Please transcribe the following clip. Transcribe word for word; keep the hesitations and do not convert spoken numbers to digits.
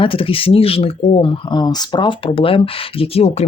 Знаєте, такий сніжний ком справ, проблем, які, окрім